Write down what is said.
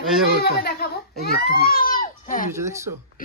এই দেখো একটা। দেখাবো। এই যে একটা কি হয়েছে দেখছো?